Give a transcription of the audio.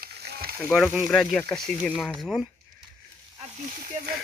Agora vamos gradear com a CV Amazona. A bicha quebrou.